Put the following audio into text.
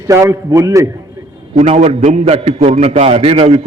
Charles बोलले, कुणावर दमदाटी करू नका, अरेरावी.